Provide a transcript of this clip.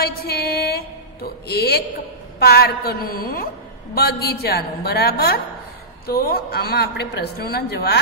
છે? તો એક પાર્કનું, બગીચાનું, બરાબર? તો આમાં આપણે પ્રશ્નોના જવાબ.